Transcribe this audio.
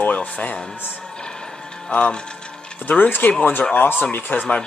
Loyal fans. But the RuneScape ones are awesome because my